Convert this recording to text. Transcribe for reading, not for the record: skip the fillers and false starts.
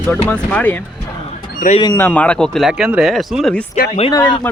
ದೊಡ್ಡ ಮನ್ಸು ಮಾಡಿ ಡ್ರೈವಿಂಗ್ನ ಮಾಡಕ್ಕೆ ಹೋಗ್ತಿಲ್ಲ. ಯಾಕೆಂದರೆ ಸುಮ್ಮನೆ ರಿಸ್ಕ್ ಯಾಕೆ, ಮೈನಾವೇನಕ್ಕೆ.